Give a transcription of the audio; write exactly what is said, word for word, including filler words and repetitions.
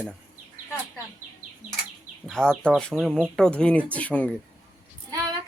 না। হাত দেওয়ার সঙ্গে মুখটাও ধুয়ে নিচ্ছে সঙ্গে। না।